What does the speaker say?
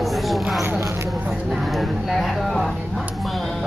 ความสนุกสนานและก็ มากมาย